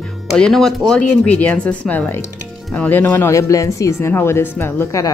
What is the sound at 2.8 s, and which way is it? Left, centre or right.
Speech, left.